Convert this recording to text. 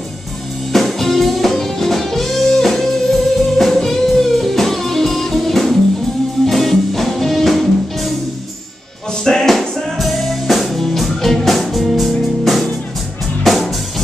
Mustang Sally.